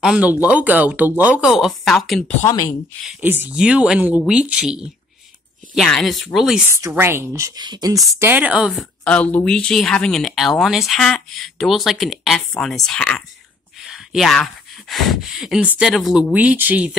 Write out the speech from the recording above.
On the logo of Falcon Plumbing is you and Luigi. Yeah, and it's really strange. Instead of Luigi having an L on his hat, there was like an F on his hat. Yeah. Instead of Luigi,